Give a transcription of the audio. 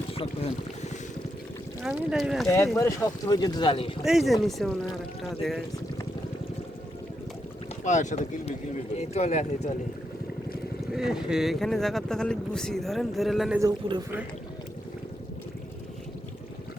শক্ত হন। আমি ডাইবে আছি। একবারে শক্ত পর্যন্ত জালি। এই যে নিচে মনে হয় আরেকটা দেখা গেছে। পায়ের সাথে কিলবিল কিলবিল। এই চলে আছে, চলে। এ হে, এখানে জায়গাটা খালি গুছি ধরেন, ধরে লেন, এই যে উপরে উপরে।